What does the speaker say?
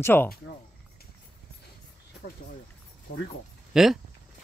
그렇죠? 색깔 좋아요. 보리고. 예?